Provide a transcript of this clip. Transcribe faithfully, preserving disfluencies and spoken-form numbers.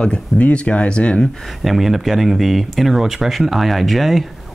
Plug these guys in, and we end up getting the integral expression I I J.